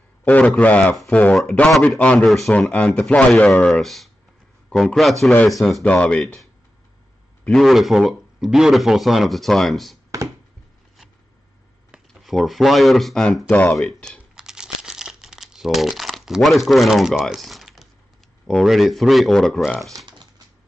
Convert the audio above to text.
Autograph for David Andersson and the Flyers. Congratulations, David. Beautiful, beautiful sign of the times. For Flyers and David. So, what is going on, guys? Already three autographs.